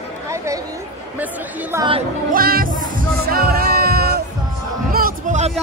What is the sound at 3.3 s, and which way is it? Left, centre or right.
Music, right.